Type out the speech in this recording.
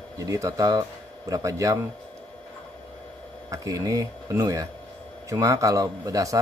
Jadi total berapa jam aki ini penuh ya. Cuma kalau berdasar